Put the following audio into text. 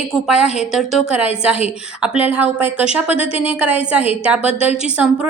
एक उपाय आहे तर तो करायचा आहे. आपल्याला हा उपाय कशा पद्धतीने करायचा आहे त्याबद्दलची संपूर्ण.